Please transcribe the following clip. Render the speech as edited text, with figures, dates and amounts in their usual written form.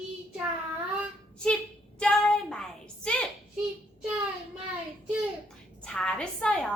2장 10절 말씀. 10절 말씀. 잘했어요.